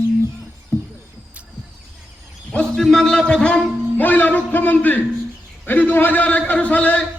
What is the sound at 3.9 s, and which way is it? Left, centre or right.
Music, left.